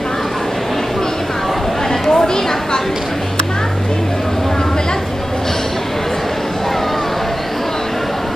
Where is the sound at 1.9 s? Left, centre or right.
Centre.